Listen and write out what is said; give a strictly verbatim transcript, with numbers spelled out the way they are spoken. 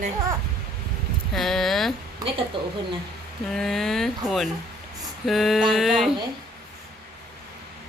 ฮะ ในกระโตเพิ่นนะ เออหุ่นเฮ้ ต่าง ย เก่าเลย